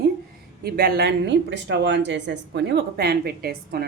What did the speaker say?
ఈ బెల్లాన్ని ఇప్పుడు స్టవ్ ఆన్ చేసేసుకొని ఒక ప్యాన్ పెట్టేసుకున్నాను.